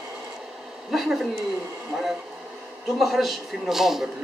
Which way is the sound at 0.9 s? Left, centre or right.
Centre.